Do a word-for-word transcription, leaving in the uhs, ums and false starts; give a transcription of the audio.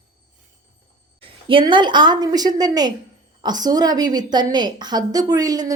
എന്നാൽ ആ നിമിഷം തന്നെ അസൂറ ബീവി തന്നെ ഹദ്ദ് കുഴിയിൽ നിന്ന്.